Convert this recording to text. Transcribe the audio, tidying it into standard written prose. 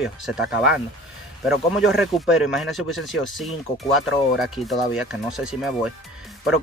Se está acabando. Pero como yo recupero, imagínense si hubiesen sido 5, 4 horas aquí todavía, que no sé si me voy. Pero